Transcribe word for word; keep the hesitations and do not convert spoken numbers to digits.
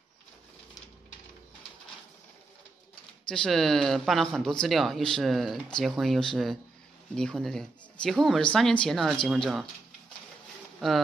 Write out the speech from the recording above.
这是办了很多资料，又是结婚又是离婚的这个。结婚我们是三年前的结婚证啊，呃。